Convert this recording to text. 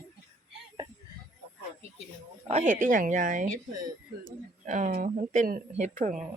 ข้าวโพดพริกขี้หนู อ๋อเห็ดอีหยังยาย เห็ดเผือก อ๋อมันเป็นเห็ดเผิ่ง